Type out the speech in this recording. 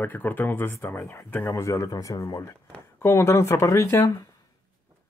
Que cortemos de ese tamaño y tengamos ya lo que nos en el molde. ¿Cómo montar nuestra parrilla?